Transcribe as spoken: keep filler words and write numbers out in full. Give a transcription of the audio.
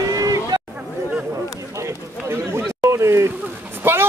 Spalone!